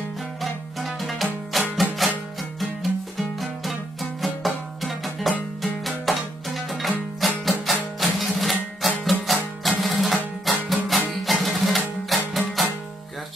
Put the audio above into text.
(no speech)